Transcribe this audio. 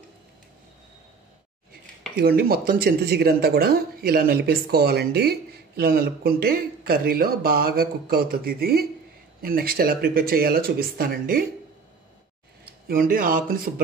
ఇదిగోండి, మొత్తం చింత చిగురంతా కూడా ఇలా నలిపేసుకోవాలండి. ఇలా నలుపుకుంటే కర్రీలో బాగా కుక్ అవుతుంది ఇది. నేను నెక్స్ట్ ఎలా ప్రిపేర్ చేయాలో చూపిస్తానండి. ఇదిగోండి, ఆకుని శుభ్రంగా